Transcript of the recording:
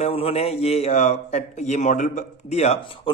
उन्होंने ये मॉडल दिया।